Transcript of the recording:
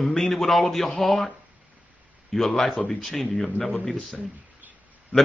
Mean it with all of your heart, your life will be changing. You'll never be the same. Let